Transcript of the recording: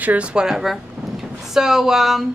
Whatever. So,